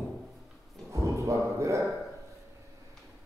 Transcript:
Kuruntularına göre.